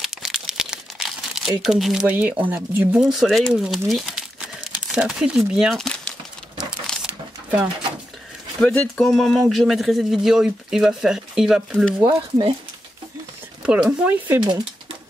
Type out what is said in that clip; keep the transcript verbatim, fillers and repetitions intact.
Et comme vous voyez, on a du bon soleil aujourd'hui. Ça fait du bien. Enfin, peut-être qu'au moment que je mettrai cette vidéo, il, il va faire, il va pleuvoir, mais pour le moment, il fait bon.